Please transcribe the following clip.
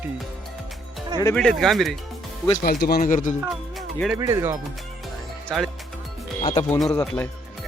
येडे बिडे आहेत का आम्ही रे? उगाच फालतूपणा करतो तू. येडे बिडे आहेत का आपण? चाळे आता फोनवर जातलाय.